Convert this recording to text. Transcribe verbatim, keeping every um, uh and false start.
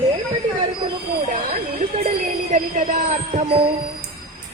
రేపటి వరకును కూడా నిలుకడలేనిదని కదా అర్థము.